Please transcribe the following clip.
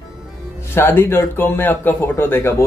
Shaadi.com में आपका photo देखा, बहुत।